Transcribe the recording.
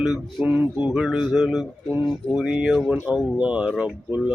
புகழுதலுக்கும் உரியவன் அல்லாஹ் ரப்புல்.